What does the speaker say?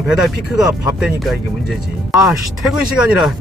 배달 피크가 밥 되니까 이게 문제지. 아씨, 퇴근 시간이라.